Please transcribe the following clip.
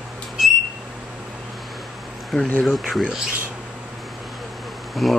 Her little trips. I'm gonna